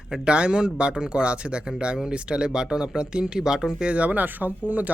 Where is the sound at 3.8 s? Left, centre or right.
Right.